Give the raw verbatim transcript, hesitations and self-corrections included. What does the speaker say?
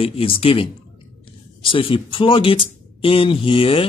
Is given. So if you plug it in here,